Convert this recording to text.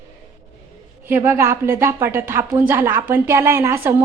हे बघा, आपलं धपाटं थापून झालं. आपण त्याला आहे ना असं.